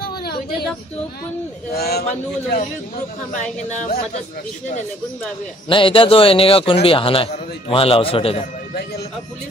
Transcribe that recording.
To etia tak tu kun manu nohoile group khan para ahi kena madad dise ne nai kunba bi? Nai, etia to enika kun bi aha nai moikhan la osor te to. Aru police